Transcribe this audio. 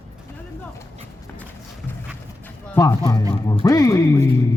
Basket for free.